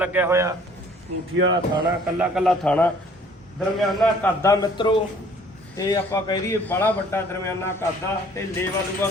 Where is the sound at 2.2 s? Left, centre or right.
Centre.